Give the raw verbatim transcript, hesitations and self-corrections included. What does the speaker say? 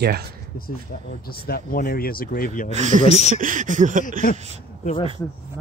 Yeah. This is that, or just that one area is a graveyard, and the rest, the rest is.